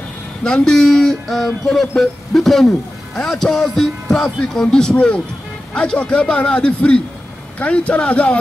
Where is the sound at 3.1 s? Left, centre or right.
Centre.